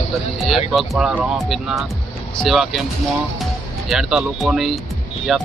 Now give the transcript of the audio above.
કરીએ. એ પગપાળા રામાપીરના સેવા કેમ્પમાં હેડતા લોકોની.